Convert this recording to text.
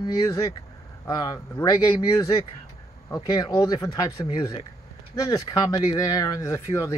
music, reggae music, okay, and all different types of music. Then there's comedy there, and there's a few other